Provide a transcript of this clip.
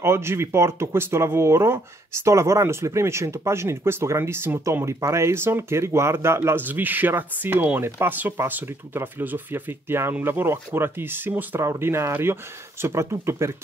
Oggi vi porto questo lavoro, sto lavorando sulle prime 100 pagine di questo grandissimo tomo di Pareyson che riguarda la sviscerazione passo passo di tutta la filosofia fichtiana, un lavoro accuratissimo, straordinario, soprattutto per